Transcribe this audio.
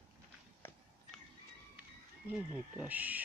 Oh my gosh.